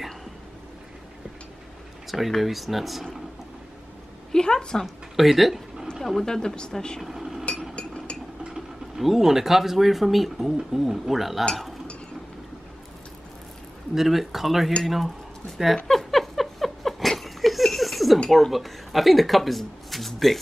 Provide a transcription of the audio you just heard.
Sorry, baby, it's nuts. He had some. Oh, he did? Yeah, without the pistachio. Ooh, and the coffee's waiting for me. Ooh, ooh, ooh la la. A little bit color here, like that. This is horrible. I think the cup is big.